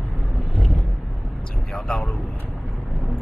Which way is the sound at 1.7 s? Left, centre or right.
Centre.